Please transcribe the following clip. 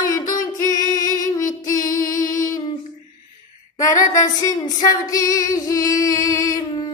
Koydun gittin. Neredesin sevdiğim?